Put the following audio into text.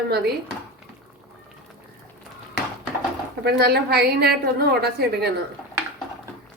മതി. അപ്പോൾ നല്ല ഫൈനായിട്ടൊന്ന് ഉടച്ചെടുക്കണം.